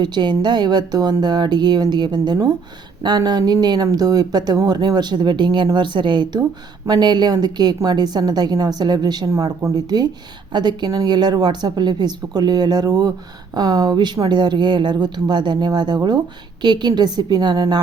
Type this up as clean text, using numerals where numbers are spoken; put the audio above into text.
ರುಚಿಯಿಂದ ಇವತ್ತು ಒಂದು ಅಡುಗೆಯೊಂದಿಗೆ ಬಂದೆನು. ನಾನು ನಿನ್ನೆ ನಮ್ಮದು 23ನೇ ವರ್ಷದ ವೆಡ್ಡಿಂಗ್ ಆ್ಯನಿವರ್ಸರಿ ಆಯಿತು. ಮನೆಯಲ್ಲೇ ಒಂದು ಕೇಕ್ ಮಾಡಿ ಸಣ್ಣದಾಗಿ ನಾವು ಸೆಲೆಬ್ರೇಷನ್ ಮಾಡ್ಕೊಂಡಿದ್ವಿ. ಅದಕ್ಕೆ ನನಗೆಲ್ಲರೂ ವಾಟ್ಸಪ್ಪಲ್ಲಿ, ಫೇಸ್ಬುಕ್ಕಲ್ಲಿ ಎಲ್ಲರೂ ವಿಶ್ ಮಾಡಿದವರಿಗೆ ಎಲ್ಲರಿಗೂ ತುಂಬ ಧನ್ಯವಾದಗಳು. ಕೇಕಿನ ರೆಸಿಪಿ ನಾನು.